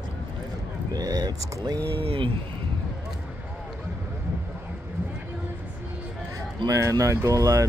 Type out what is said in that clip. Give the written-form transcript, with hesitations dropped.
Man, it's clean. Man, not gonna lie.